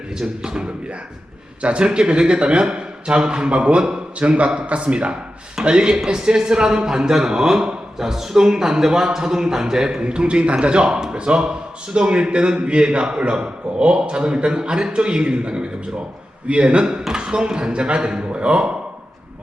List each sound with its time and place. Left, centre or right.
0.2 s a man's voice: right